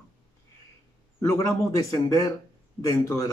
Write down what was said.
Logramos descender dentro de